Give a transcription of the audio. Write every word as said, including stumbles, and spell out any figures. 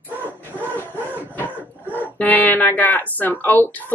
And I got some oat